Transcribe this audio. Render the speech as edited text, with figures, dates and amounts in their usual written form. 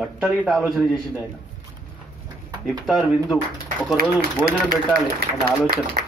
బట్టలు గిట్ట ఆలోచన చేసిండు ఆయన. ఇఫ్తార్ విందు, ఒకరోజు భోజనం పెట్టాలి అనే ఆలోచన.